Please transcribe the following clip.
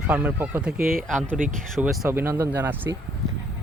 ফার্মের পক্ষ থেকে আন্তরিক শুভেচ্ছা অভিনন্দন জানাচ্ছি।